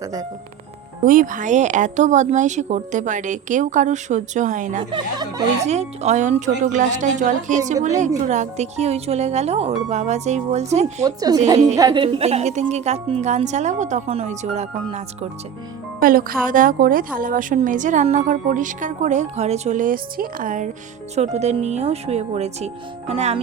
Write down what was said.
দেখো। দুই ভাইয়ে এত বদমাইশি করতে পারে, কেউ কারোর সহ্য হয় না। ওই যে অয়ন ছোট গ্লাসটায় জল খেয়েছে বলে একটু রাগ দেখিয়ে ওই চলে গেল। ওর বাবা যেই বলছে যে একটু তেঙ্গে তেঙ্গে গান চালাবো, তখন ওই যে ওরকম নাচ করছে। চলো খাওয়া দাওয়া করে থালা বাসন মেজে রান্নাঘর পরিষ্কার করে ঘরে চলে এসেছি, আর ছোটদের নিয়েও শুয়ে পড়েছি। মানে আমি।